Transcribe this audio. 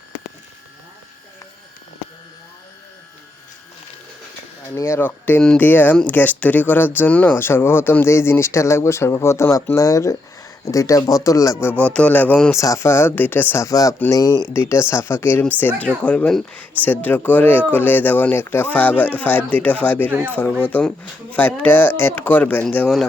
পানি আর অকটেন দিয়ে গ্যাস তৈরি করার জন্য সর্বপ্রথম যেই জিনিসটা লাগবে, সর্বপ্রথম আপনার দুইটা বোতল লাগবে। বোতল এবং সাফা, দুইটা সাফা। আপনি দুইটা সাফাকে এরকম ছিদ্র করবেন। ছিদ্র করে করলে যেমন একটা ফাইভ, দুইটা ফাইভ, এরকম সর্বপ্রথম ফাইভটা অ্যাড করবেন। যেমন।